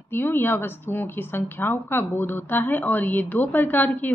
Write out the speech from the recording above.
व्यक्तियों या वस्तुओं की संख्याओं का बोध होता है और ये दो प्रकार के।